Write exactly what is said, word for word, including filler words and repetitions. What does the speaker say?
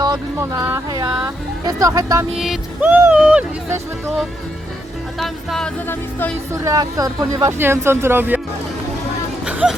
Mona, heja. Jest trochę tamit. Uuu, jesteśmy tu. A tam za, za nami stoi surreaktor, ponieważ nie wiem, co on tu robi.